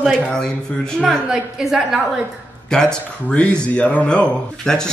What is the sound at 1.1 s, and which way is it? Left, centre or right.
Speech, centre.